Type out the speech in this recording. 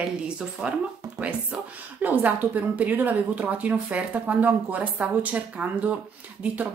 È Lysoform, questo l'ho usato per un periodo, l'avevo trovato in offerta quando ancora stavo cercando di trovare.